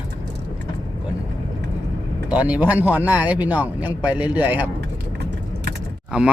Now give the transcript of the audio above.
ตอนนี้บ้านหอนหน้าได้พี่น้องยังไปเรื่อยๆครับ เอามา